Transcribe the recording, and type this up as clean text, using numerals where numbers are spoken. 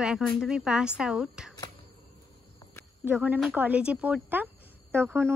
এখন তুমি pass out. যখন আমি কলেজে পড়তাম তখন।